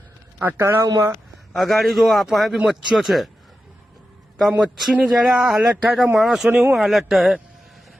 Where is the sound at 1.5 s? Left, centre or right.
Centre.